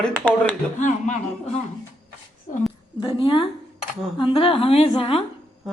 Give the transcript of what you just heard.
ಮಾಡಿದ ಪೌಡರ್ ಇದು. ಹಾಂ, ಮಾಡೋದು. ಹಾಂ, ಧನಿಯಾ ಅಂದ್ರೆ ಹವೇಜ.